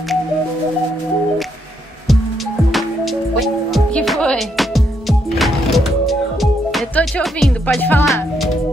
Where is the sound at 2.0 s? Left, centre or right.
Centre.